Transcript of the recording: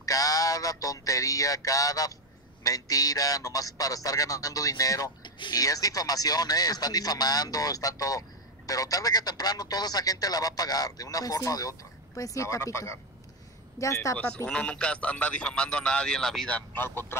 Cada tontería, cada mentira, nomás para estar ganando dinero. Y es difamación, ¿eh? Están difamando, están todo. Pero tarde que temprano toda esa gente la va a pagar, de una forma o de otra. Pues sí, la van a papito. pagar. Ya está, papito. Pues, Uno nunca anda difamando a nadie en la vida, no, al contrario.